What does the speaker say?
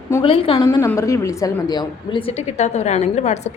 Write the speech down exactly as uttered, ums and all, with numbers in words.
മുകളിൽ കാണുന്ന നമ്പറിൽ വിളിച്ചാൽ മതിയാവും. വിളിച്ചിട്ട് കിട്ടാത്തവരാണെങ്കിൽ വാട്സപ്പ്.